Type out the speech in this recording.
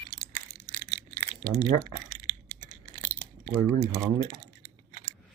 3片，怪润肠的。